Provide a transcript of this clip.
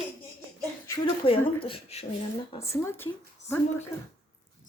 Gel, gel, gel. Şöyle koyalım, dur. Şunun yanına. Ha. Smoky. Bak bakalım.